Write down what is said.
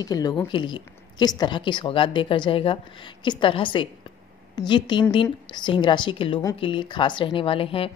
के लोगों के लिए किस तरह की सौगात देकर जाएगा, किस तरह से ये 3 दिन सिंह राशि के लोगों के लिए खास रहने वाले हैं।